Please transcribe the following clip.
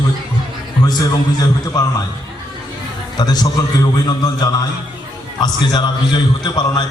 হয়েছে এবং বিজয়ী হতে পারো নাই, তাদের সকলকে অভিনন্দন জানাই। আজকে যারা বিজয়ী হতে পারো নাই।